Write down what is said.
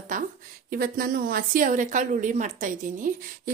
ಇವತ್ತು ನಾನು ಹಸಿ ಅವರೆಕಾಳು ಹುಳಿ ಮಾಡ್ತಾಯಿದ್ದೀನಿ.